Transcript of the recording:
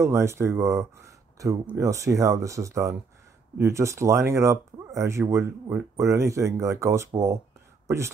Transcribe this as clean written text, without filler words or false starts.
Nice to see how this is done. You're just lining it up as you would with anything like Ghostball, but just